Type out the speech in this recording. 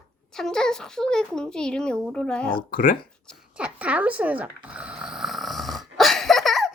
잠자는 숲속의 공주 이름이 오로라야. 어, 그래? 자, 다음 순서.